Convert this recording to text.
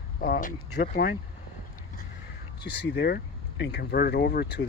Drip line, you see there, and convert it over to